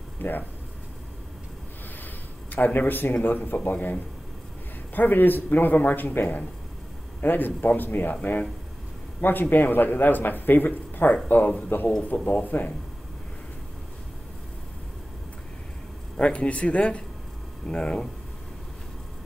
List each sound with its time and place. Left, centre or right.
0.2 s speech: left
2.5 s speech: left
7.2 s a man's voice: left
16.2 s speech: left
17.6 s speech: centre